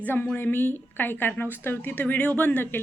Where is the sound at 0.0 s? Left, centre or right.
Left.